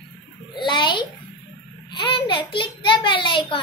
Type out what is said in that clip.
Like and click the bell icon.